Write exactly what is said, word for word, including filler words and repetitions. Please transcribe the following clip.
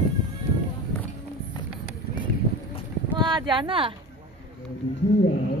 Wow, Diana. Two rounds.